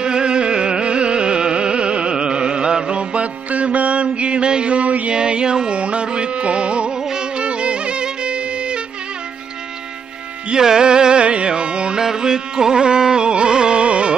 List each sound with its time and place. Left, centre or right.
0.0 s carnatic music: right
3.4 s music: right
4.7 s music: right
5.1 s carnatic music: right
5.8 s carnatic music: right
7.3 s music: right
10.5 s music: right
11.2 s carnatic music: right
12.0 s carnatic music: right
13.8 s music: right